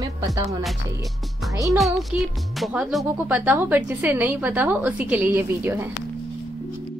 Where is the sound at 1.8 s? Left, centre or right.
Centre.